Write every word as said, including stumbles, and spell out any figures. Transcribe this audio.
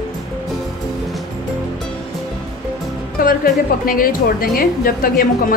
Cover करके पकने के लिए छोड़ देंगे जब तक ये मुकम्मल।